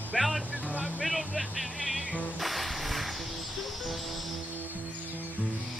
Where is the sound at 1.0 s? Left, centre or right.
Centre.